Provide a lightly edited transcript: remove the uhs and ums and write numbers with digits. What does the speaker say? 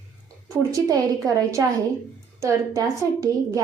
पुढची तयारी करायची आहे. तर त्यासाठी.